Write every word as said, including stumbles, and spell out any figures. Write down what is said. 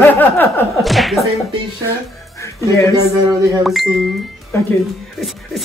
The same t-shirt that Yes. you guys already have seen. Okay.